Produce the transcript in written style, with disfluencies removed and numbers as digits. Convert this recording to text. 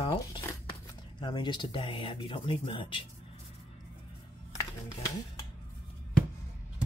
Salt. I mean, just a dab. You don't need much. There we go.